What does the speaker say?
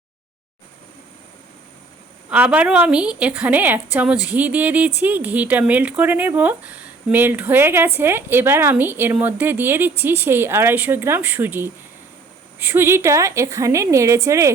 আবারও আমি এখানে 1 চামচ ঘি দিয়ে দিয়েছি। ঘিটা মেল্ট করে নেব। মেল্ট হয়ে গেছে। এবার আমি এর মধ্যে দিয়ে দিচ্ছি সেই 250 গ্রাম সুজি। সুজিটা এখানে নেড়ে চেড়ে।